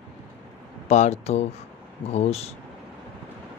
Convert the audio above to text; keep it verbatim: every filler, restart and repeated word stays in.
Partha Ghosh.